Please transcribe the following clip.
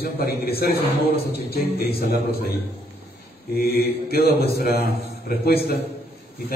Para ingresar esos módulos a Chenchen e instalarlos allí. Quedo a vuestra respuesta.